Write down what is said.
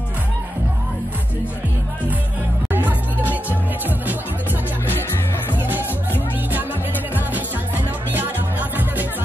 Must be dementia that you ever thought you could touch. I predict you. Must be an issue. You be.